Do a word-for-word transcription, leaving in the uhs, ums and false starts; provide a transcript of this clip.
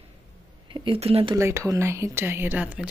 इतना तो लाइट होना ही चाहिए रात में।